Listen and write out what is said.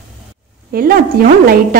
எல்லாத்தையும் லைட்டாக